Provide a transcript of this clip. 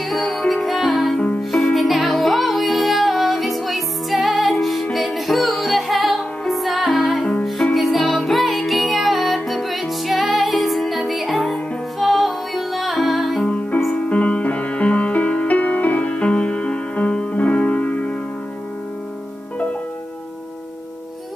To be kind. And now all your love is wasted, then who the hell was I? 'Cause now I'm breaking at the bridges and at the end of all your lines.